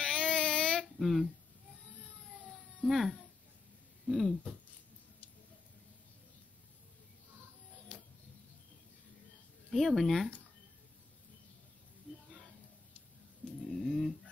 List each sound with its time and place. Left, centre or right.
0.0 s child singing: centre
0.9 s speech: centre
2.8 s speech: centre
9.7 s speech: centre
12.1 s a sound: centre
13.7 s bird: centre